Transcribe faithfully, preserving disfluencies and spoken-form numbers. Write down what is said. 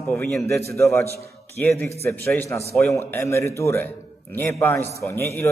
Powinien decydować, kiedy chce przejść na swoją emeryturę. Nie państwo, nie ilość.